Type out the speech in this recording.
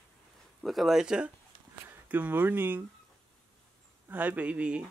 Look, Elijah. Good morning. Hi, baby.